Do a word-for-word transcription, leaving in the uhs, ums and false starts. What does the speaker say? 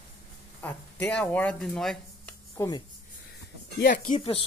Até a hora de nós comer. E aqui, pessoal,